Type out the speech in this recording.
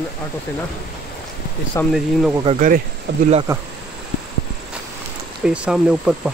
Auto से ना। ये सामने जी इन लोगों का घर है अब्दुल्ला का। ये सामने ऊपर।